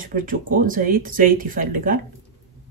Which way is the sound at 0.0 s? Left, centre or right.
Right.